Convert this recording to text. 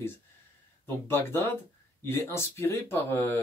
Donc Bagdad, il est inspiré par